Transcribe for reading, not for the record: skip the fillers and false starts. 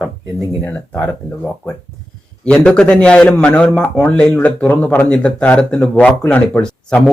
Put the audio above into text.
എന്നിങ്ങനെയാണ് താരത്തിന്റെ വാക്കുകൾ. എന്തൊക്കെ തന്നെയായാലും മനോരമ ഓൺലൈനിലൂടെ തുറന്നു പറഞ്ഞിട്ട താരത്തിന്റെ വാക്കുകളാണ് ഇപ്പോൾ സമൂഹ.